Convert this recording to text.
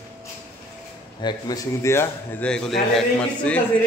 Hack machine দিয়া এই যে এগুলি হ্যাক মারছি।